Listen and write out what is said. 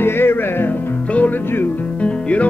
The Arab told the Jew, you don't.